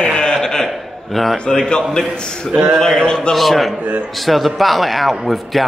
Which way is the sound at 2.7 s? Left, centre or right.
Centre.